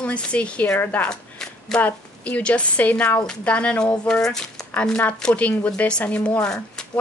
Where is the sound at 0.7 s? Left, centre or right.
Left.